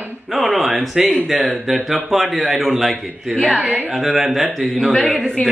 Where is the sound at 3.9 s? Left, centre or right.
Centre.